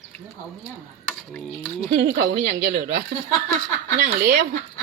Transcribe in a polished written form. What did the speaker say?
หมูเขาไม่ยังล่ะ เขายังจะเหลือวะ ยังเลี้ยว